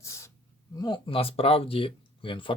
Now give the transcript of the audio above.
Ну, насправді він.